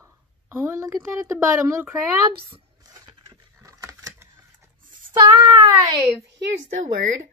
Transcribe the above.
Oh, and look at that at the bottom, little crabs. 5. Here's the word.